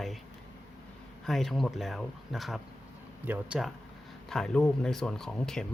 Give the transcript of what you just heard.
ให้ทั้งหมดแล้วนะครับ เดี๋ยวจะ ถ่ายรูปในส่วนของเข็ม